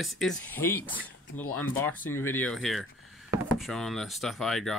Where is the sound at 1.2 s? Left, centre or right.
Left.